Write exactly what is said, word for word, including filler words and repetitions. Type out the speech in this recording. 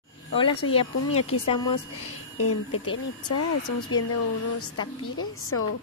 Hola, soy Apumi, aquí estamos en Petén Itzá, estamos viendo unos tapires o.